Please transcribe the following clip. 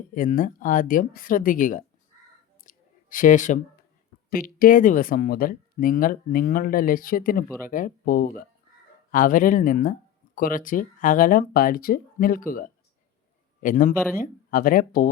എന്ന് ആദ്യം ശ്രദ്ധിക്കുക. ശേഷം പിറ്റേ ദിവസം മുതൽ നിങ്ങൾ നിങ്ങളുടെ ലക്ഷ്യത്തിന് പുറകെ പോവുക. അവരിൽ നിന്ന് കുറച്ച് അകലം പാലിച്ച് നിൽക്കുക. എന്നും പറഞ്ഞ് അവരെ.